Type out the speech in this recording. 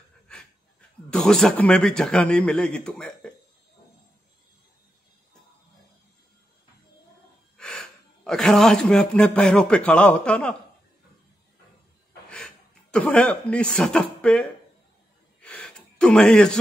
दोज़ख में भी जगह नहीं मिलेगी तुम्हें। अगर आज मैं अपने पैरों पे खड़ा होता ना, तो मैं अपनी सदफ पे तुम्हें ये।